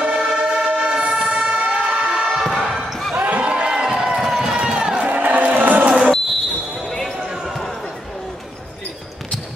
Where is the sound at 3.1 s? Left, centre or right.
Right.